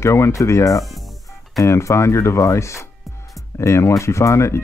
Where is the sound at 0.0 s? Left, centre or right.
Left.